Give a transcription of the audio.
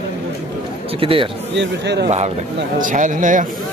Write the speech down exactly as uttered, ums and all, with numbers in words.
كي داير؟ داير بخير. الله يحفظك. شحال هنايا؟